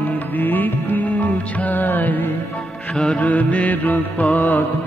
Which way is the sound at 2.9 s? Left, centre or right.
Centre.